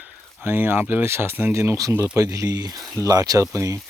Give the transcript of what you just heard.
आणि आपल्याला शासनाने जी नुकसान भरपाई दिली लाचारपणे.